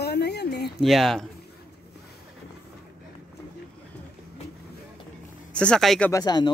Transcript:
Ano yan eh? Yeah. Sasakay ka ba sa ano?